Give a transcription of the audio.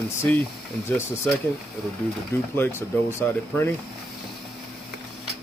See in just a second, it'll do the duplex or double-sided printing.